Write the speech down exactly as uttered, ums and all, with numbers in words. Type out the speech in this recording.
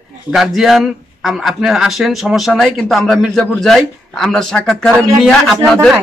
Guardian আপনি আসেন, সমস্যা নাই, কিন্তু আমরা মির্জাপুর যাই, আমরা সাক্ষাৎকারে নিয়ে আপনাদের।